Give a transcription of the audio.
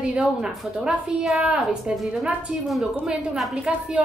Una fotografía, habéis perdido un archivo, un documento, una aplicación.